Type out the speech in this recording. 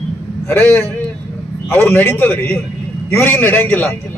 ಅರೆ ಅವ್ರು ನಡೀತದ್ರಿ, ಇವ್ರಿಗೆ ನಡೆಯಂಗಿಲ್ಲ.